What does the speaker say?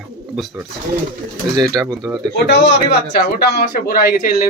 বুঝতে পারছি। এই যে এটা বন্ধুরা দেখতে ওটাও আগে বাচ্চা, ওটা আমার সে বড় হয়ে গেছে।